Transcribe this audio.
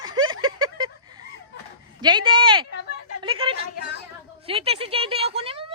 JD! Halika rito. Sweetie si JD, oh, kunin mo.